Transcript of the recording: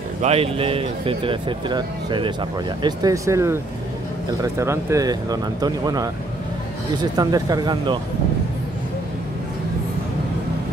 El baile, etcétera, etcétera, se desarrolla. Este es el restaurante Don Antonio. Bueno, aquí se están descargando.